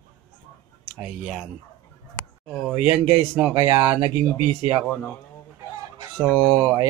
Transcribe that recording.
Ayan. So, yan guys, no, kaya naging busy ako, no. So, ayan.